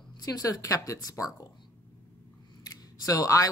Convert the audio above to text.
It seems to have kept its sparkle. So I